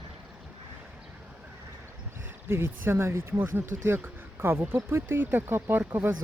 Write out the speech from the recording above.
Дивіться, навіть можна тут як каву попити і така паркова зона.